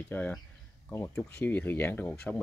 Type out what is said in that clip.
Cho có một chút xíu gì thư giãn trong cuộc sống.